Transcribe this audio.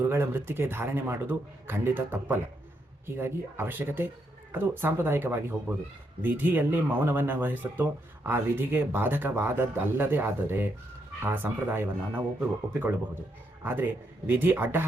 ಗುರುಗಳ ಮೃತ್ತಿಕೆ ಧಾರಣೆ ಮಾಡೋದು ಖಂಡಿತ ತಪ್ಪಲ್ಲ. ಹೀಗಾಗಿ ಅವಶ್ಯಕತೆ ಅದು ಸಾಂಪ್ರದಾಯಿಕವಾಗಿ ಹೋಗ್ಬೋದು. ವಿಧಿಯಲ್ಲಿ ಮೌನವನ್ನು ವಹಿಸುತ್ತೋ ಆ ವಿಧಿಗೆ ಬಾಧಕವಾದದ್ದಲ್ಲದೆ ಆದರೆ ಆ ಸಂಪ್ರದಾಯವನ್ನು ನಾವು ಒಪ್ಪಿಕೊಳ್ಳಬಹುದು. ಆದರೆ ವಿಧಿ ಅಡ್ಡ.